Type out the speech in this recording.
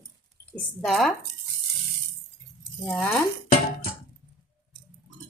Isda. Yan.